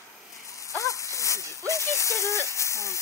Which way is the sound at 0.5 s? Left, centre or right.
Left.